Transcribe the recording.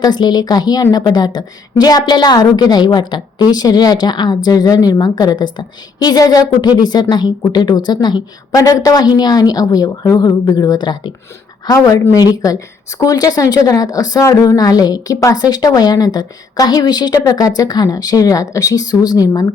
असलेले काही अन्नपदार्थ जे आपल्याला आरोग्यदायी वाटतात, ते शरीराच्या आत जळजळ निर्माण करत असतात. ही जळजळ कुठे दिसत नाही, कुठे टोचत नाही, पण रक्तवाहिन्या आणि अवयव हळूहळू बिघडवत राहते. हार्वर्ड मेडिकल स्कूलच्या संशोधनात असं आढळून आलंय की 65 वयानंतर काही विशिष्ट प्रकारचं खाणं शरीरात अशी सूज निर्माण.